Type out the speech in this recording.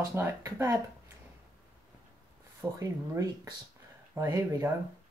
Last night, kebab. Fucking reeks. Right, here we go.